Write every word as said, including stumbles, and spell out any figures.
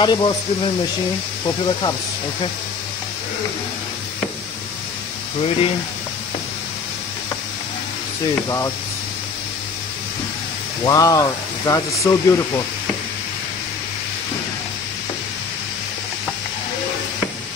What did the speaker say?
Ball stripping machine for paper cups, okay? Creating see that. Wow, that's so beautiful.